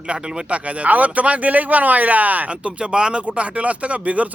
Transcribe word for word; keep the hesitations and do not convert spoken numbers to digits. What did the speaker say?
हॉटेलमध्ये टाकायचं आहे तुम्हाला. अहो, तुम्हाला दिले की बनवायला. आणि तुमच्या बानं कुठं हॉटेल असतं का बिगर?